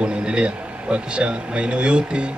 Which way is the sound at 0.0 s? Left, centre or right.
Right.